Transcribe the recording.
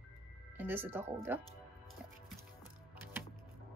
And this is the holder.